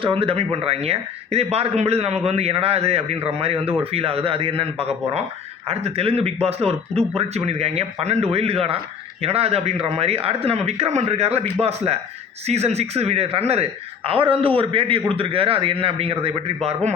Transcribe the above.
வந்து டம்மி பண்ணுறாங்க. இதை பார்க்கும் பொழுது நமக்கு வந்து என்னடா இது அப்படின்ற மாதிரி வந்து ஒரு ஃபீல் ஆகுது. அது என்னன்னு பார்க்க போகிறோம். அடுத்து தெலுங்கு பிக் பாஸில் ஒரு புது புரட்சி பண்ணியிருக்காங்க. 12 வைல்டு கார்டா, என்னடா இது அப்படின்ற மாதிரி. அடுத்து நம்ம விக்ரமன் இருக்கார்ல பிக் பாஸில் சீசன் 6 ரன்னரு, அவர் வந்து ஒரு பேட்டியை கொடுத்துருக்காரு. அது என்ன அப்படிங்கிறதை பற்றி பார்ப்போம்.